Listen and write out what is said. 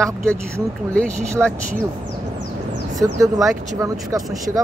Cargo de adjunto legislativo. Seu dedo like, ativa a notificações, chega.